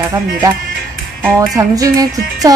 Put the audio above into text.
나갑니다. 장중에 9천.